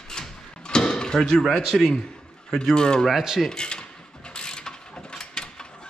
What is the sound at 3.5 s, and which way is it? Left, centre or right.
Mechanisms, left.